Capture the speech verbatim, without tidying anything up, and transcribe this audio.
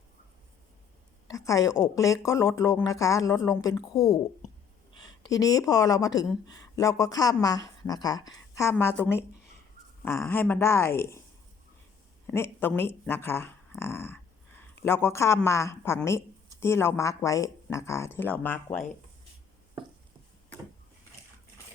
ถ้าใครอกเล็กก็ลดลงนะคะ ลดลงเป็นคู่ ทีนี้พอเรามาถึงเราก็ข้ามมานะคะ ข้ามมาตรงนี้ อ่าให้มันได้ นี่ตรงนี้นะคะอ่า เราก็ข้ามมาฝั่งนี้ที่เรา mark ไว้นะคะ ที่เรา mark ไว้